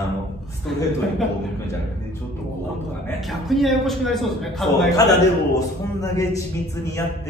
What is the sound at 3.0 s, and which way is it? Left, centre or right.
A man's voice, centre.